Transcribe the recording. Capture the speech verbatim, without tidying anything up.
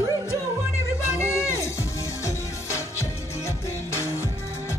Three, two, one, everybody!